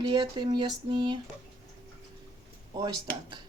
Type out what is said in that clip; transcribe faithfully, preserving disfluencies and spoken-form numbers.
Котлети м'ясні. Ось так.